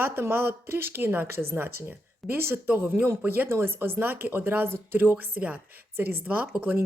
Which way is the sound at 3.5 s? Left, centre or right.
Right.